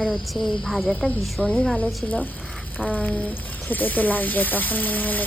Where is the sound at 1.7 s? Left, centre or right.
Left.